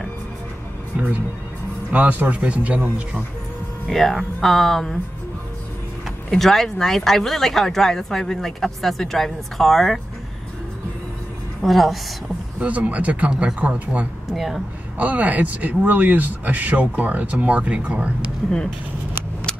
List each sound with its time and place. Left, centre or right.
1.9 s speech: right
3.9 s speech: centre
6.3 s speech: centre
11.6 s speech: centre
12.5 s speech: right
14.3 s speech: centre
15.0 s speech: right